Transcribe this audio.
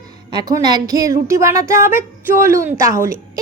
এখন একঘেয়ে রুটি বানাতে হবে, চলুন তাহলে।